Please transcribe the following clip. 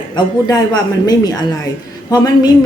เราพูดได้ว่ามันไม่มีอะไรพอมันไม่